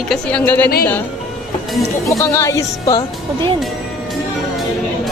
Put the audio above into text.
Kasi ang gaganda. Mukhang ayos pa. Ako din.